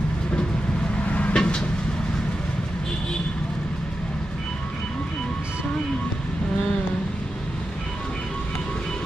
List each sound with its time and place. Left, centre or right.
1.0 s vehicle: left
1.3 s vehicle: left